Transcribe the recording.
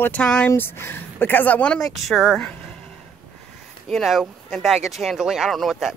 Of times because I want to make sure, you know, in baggage handling, I don't know what that